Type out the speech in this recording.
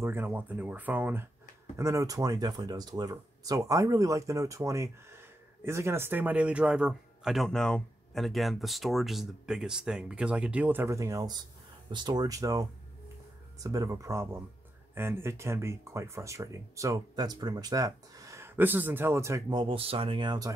They're going to want the newer phone, and the Note 20 definitely does deliver. So I really like the Note 20. Is it going to stay my daily driver? I don't know. And again, the storage is the biggest thing because I could deal with everything else. The storage, though, it's a bit of a problem, and it can be quite frustrating. So that's pretty much that. This is Intellitech Mobile signing out. I